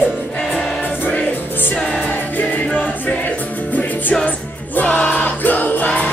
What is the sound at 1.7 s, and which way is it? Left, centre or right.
Music, centre.